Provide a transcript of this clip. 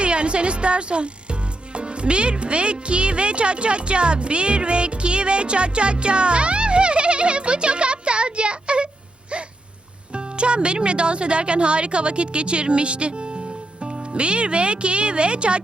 Yani sen istersen. Bir ve iki ve ça ça ça. Bir ve iki ve ça ça ça. Bu çok aptalca. Çan benimle dans ederken harika vakit geçirmişti. Bir ve iki ve ça.